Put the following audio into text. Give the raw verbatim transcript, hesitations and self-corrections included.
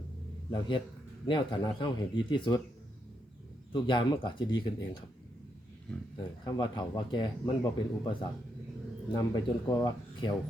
เราเฮ็ดแนวถนัดเฮาให้ดีที่สุด ทุกอย่างมันก็จะดีขึ้นเองครับ เออคำว่าเฒ่าว่าแก่มันบ่เป็นอุปสรรคนำไปจนกว่าแขว